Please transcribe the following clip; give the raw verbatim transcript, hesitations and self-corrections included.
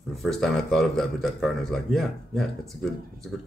The first time I thought of that with that card, I was like, yeah, yeah, it's a good, it's a good.